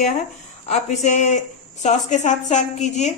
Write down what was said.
है। आप इसे सॉस के साथ सर्व कीजिए।